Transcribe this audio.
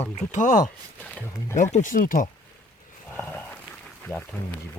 좋다. 약통 진짜 좋다. 약통인지.